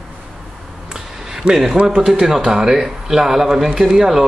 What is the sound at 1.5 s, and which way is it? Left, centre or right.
Speech, centre.